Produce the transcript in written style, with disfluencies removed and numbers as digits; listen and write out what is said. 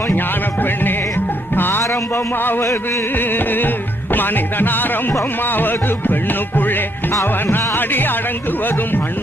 ஞான பெண்ணே. ஆரம்பமாவது மனிதன் ஆரம்பமாவது பெண்ணுக்குள்ளே, அவன் ஆடி அடங்குவதும்.